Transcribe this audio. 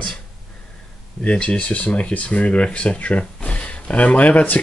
The edges just to make it smoother, etc. I have had to